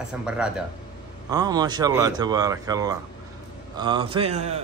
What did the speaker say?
حسن برادة. ما شاء الله. أيوه. تبارك الله. في.